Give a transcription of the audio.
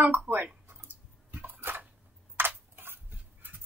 Concord.